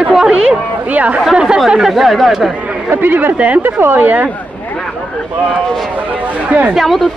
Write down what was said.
Fuori? Via. Siamo fuori, dai, dai, dai. È più divertente fuori, eh. Tieni. Stiamo tutti.